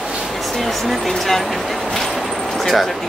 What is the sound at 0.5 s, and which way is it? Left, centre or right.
Speech, centre.